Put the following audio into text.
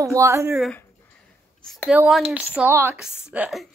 Water. Spill on your socks.